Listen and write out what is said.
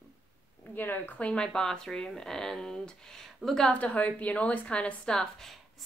you know, clean my bathroom and look after Hopey and all this kind of stuff.